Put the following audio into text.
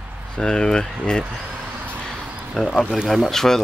So yeah, I've got to go much further.